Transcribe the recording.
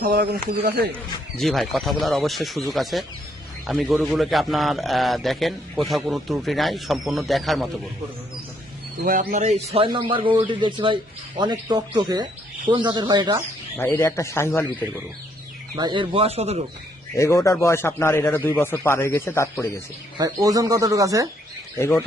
বলার কোনো সুযোগ আছে? জি ভাই, কথা বলার অবশ্যই সুযোগ আছে। আমি গরুগুলোকে আপনার দেখেন, কোথাও কোনো ত্রুটি নাই, সম্পূর্ণ দেখার মতো গরু। তো ভাই, আপনার এই 6 নম্বর গরুটি দেখছি ভাই অনেক টকটকে, কোন জাতের ভাই এটা? ভাই, এটা একটা শাহিওয়াল বিটের গরু। ভাই, এর বয়স কতটুকু? এই গরুটার বয়স আপনার এটার 2 বছর পার হয়ে গেছে, দাঁত পড়ে গেছে। ভাই, ওজন কতটুকু আছে? এই গরুটা